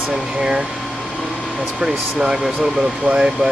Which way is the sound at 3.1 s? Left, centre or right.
Right.